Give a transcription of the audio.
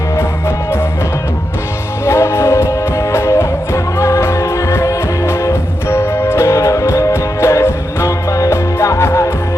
แล้วผู้หญิงที่ประเทศจะว่าไง เธอเหล่านั้นจิตใจสนองไม่ได้